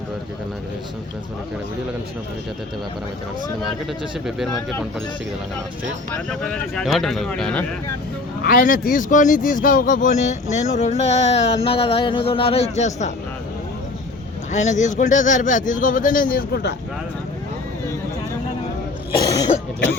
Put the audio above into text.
వరకు ఇక్కడ నాకు చేస్తాను ఫ్రెండ్స్. మరి ఇక్కడ వీడియోలో కనిపిస్తున్నటువంటి జత అయితే వ్యాపారం అయితే నడుస్తుంది. మార్కెట్ వచ్చేసి Pebbair market, Wanaparthy district, Telangana state. ఏమంటున్నారు ఆయన? ఆయన తీసుకొని తీసుకోకపోని, నేను రెండు అన్నా కదా, 8.5 ఇచ్చేస్తా. ఆయన తీసుకుంటే సరిపోయా, తీసుకోకపోతే నేను తీసుకుంటా. ఎట్లా?